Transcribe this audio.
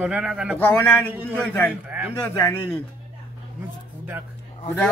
Ukaonani indonzani? Indonzani inini? Unonzi Kudaka. Kuda.